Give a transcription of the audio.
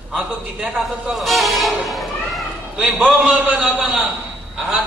हांव तुका जितें कातरतलो. तुवें बोब मारपा जावपा ना. आहा.